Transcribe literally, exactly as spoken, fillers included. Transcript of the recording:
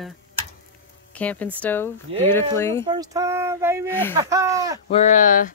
Camping stove, beautifully. Yeah, The first time, baby. We're uh,